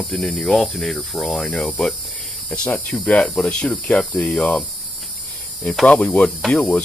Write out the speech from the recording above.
Something in the alternator for all I know, but it's not too bad. But I should have kept a, and probably what the deal was.